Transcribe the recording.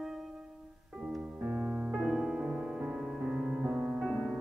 (no speech)